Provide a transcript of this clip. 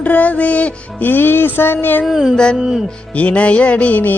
ஈசன் எந்தன் இணையடி.